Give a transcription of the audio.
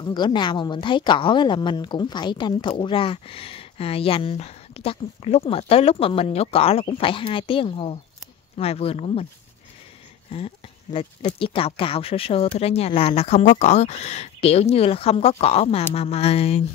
Cỡ nào mà mình thấy cỏ là mình cũng phải tranh thủ ra dành, chắc lúc mà tới lúc mà mình nhổ cỏ là cũng phải 2 tiếng đồng hồ ngoài vườn của mình. Đó, là chỉ cào cào sơ sơ thôi đó nha, là không có cỏ, kiểu như là không có cỏ mà.